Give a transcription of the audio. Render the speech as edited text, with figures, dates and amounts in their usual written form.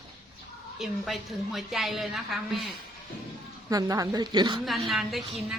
อิ่มไปถึงหัวใจเลยนะคะแม่ นานๆได้กิน นานๆได้กินนะ